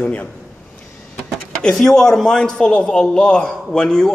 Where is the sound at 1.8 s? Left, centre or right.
Centre.